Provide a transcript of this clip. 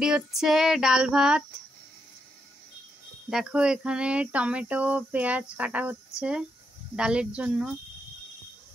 হচ্ছে ডাল ভাত। দেখো এখানে টমেটো পেঁয়াজ কাটা হচ্ছে ডালের জন্য।